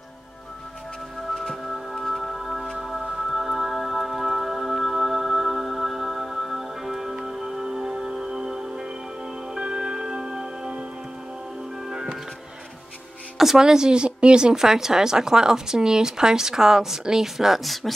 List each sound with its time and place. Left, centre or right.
1.3 s music: centre
11.8 s music: centre
13.4 s a woman's voice: centre